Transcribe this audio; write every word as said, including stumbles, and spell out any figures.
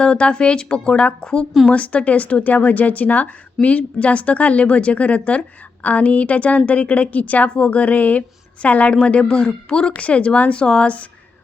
होता व्हेज पकोडा. खूप मस्त टेस्ट होती या भज्याची ना. मी जास्त खाल्ले भजे खरं तर. आणि त्याच्यानंतर इकडे किचाप वगैरे, सॅलडमध्ये भरपूर शेजवान सॉस.